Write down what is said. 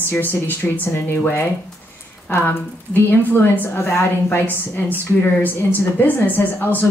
Your city streets in a new way. The influence of adding bikes and scooters into the business has also